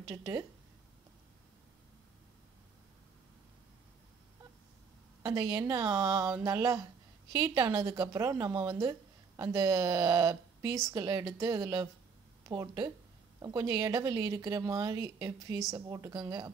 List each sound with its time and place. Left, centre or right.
0.1 s a woman's voice: centre
5.2 s a woman's voice: centre